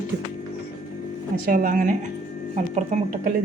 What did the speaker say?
മാഷാ അല്ലാ, അങ്ങനെ മലപ്പുറത്തെ മുട്ടക്കല്ല്.